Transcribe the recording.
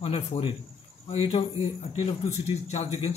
On her forehead. A Tale of Two Cities, Charles Dickens.